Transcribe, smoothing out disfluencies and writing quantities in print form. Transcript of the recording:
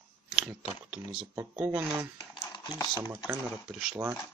Вот так вот она запакована. И сама камера пришла.